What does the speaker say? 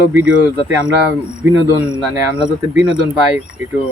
Video যাতে আমরা বিনোদন, মানে আমরা যাতে বিনোদন পাই একটু।